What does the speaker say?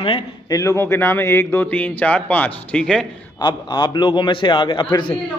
है, इन लोगों के नाम है 1 2 3 4 5, ठीक है। अब आप लोगों में से आगे, अब फिर से।